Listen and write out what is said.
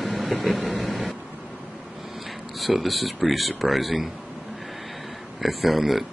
So this is pretty surprising. I found that